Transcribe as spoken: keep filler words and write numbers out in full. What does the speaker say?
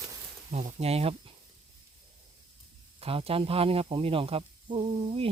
หน่อบักใหญ่ครับ ขาวจานพานครับผมพี่น้องครับอุ้ย